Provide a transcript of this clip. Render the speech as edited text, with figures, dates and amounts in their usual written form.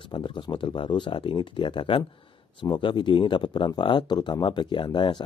Xpander Cross model baru saat ini ditiadakan. Semoga video ini dapat bermanfaat, terutama bagi Anda yang saat